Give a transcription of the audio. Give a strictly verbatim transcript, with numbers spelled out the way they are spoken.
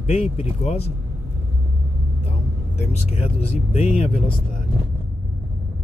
Bem perigosa. Então temos que reduzir bem a velocidade.